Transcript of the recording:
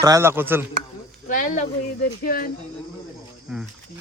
Trial दाखव, चल. Trial लागू दर्शन.